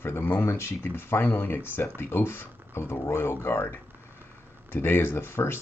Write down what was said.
For the moment she could finally accept the oath of the Royal Guard. Today is the first